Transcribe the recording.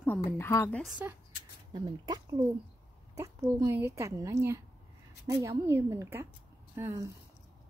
Mà mình harvest á, là mình cắt luôn, cắt luôn nguyên cái cành nó nha. Nó giống như mình cắt.